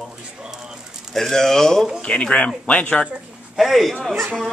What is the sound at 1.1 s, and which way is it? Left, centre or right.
Speech, centre.